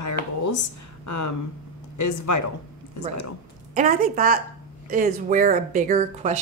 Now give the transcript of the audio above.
Higher goals is vital. Is vital. And I think that is where a bigger question